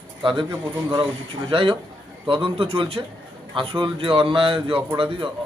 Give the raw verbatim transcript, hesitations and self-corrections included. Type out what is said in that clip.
তাদেরকে প্রথম ধরা উচিত ছিল। যাই হোক, তদন্ত চলছে। আসল যে অন্যায়, যে অপরাধী।